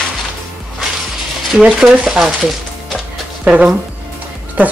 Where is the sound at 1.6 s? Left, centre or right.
Centre.